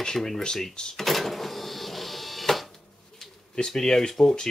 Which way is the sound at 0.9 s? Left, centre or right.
Centre.